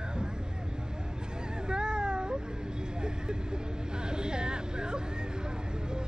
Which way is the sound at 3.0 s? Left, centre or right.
Right.